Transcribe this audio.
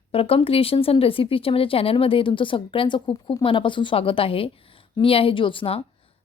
प्रकम creations and रेसिपीजच्या माझ्या चॅनलमध्ये तुमचं सगळ्यांचं खूप खूप मनापासून स्वागत आहे. मी आहे ज्योत्स्ना.